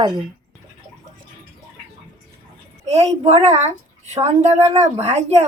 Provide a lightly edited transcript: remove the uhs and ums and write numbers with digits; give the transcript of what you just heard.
লাগে। এই বড়া সন্ধ্যাবেলা ভাজা।